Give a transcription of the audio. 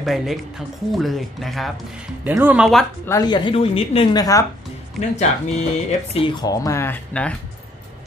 ใบเล็กทั้งคู่เลยนะครับ เดี๋ยวนุ่นมาวัดรายละเอียดให้ดูอีกนิดนึงนะครับ เนื่องจากมี FC ขอมานะ